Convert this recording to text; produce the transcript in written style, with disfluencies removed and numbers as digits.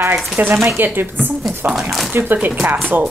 Bags because I might get something's falling out. Duplicate castle.